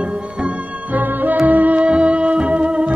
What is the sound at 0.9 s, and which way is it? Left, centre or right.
Music, right.